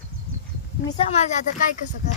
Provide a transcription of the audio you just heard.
मी सांभाळते आता काय कसं.